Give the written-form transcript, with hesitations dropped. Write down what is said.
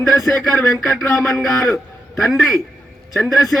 చంద్రశేఖర్ వెంకట్రామన్ గారు తండ్రి చంద్రశేఖర్.